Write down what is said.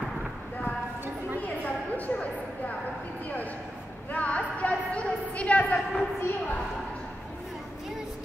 Да, сильнее закручивай себя. Вот ты делаешь раз, и отсюда себя закрутила.